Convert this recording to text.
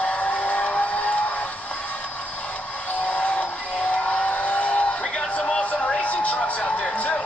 We got some awesome racing trucks out there, too.